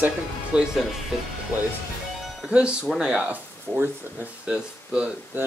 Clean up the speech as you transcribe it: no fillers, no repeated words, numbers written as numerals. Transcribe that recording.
Second place and a fifth place. I could have sworn I got a fourth and a fifth, but then.